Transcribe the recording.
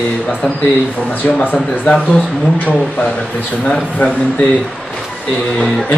Bastante información, bastantes datos, mucho para reflexionar. Realmente.